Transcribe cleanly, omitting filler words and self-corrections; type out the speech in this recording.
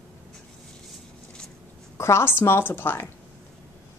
Cross multiply.